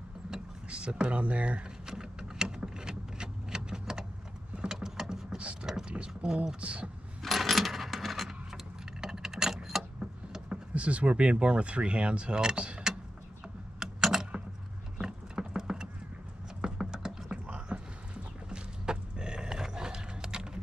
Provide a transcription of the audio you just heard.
Set that on there. Start these bolts. This is where being born with three hands helps. Come on. And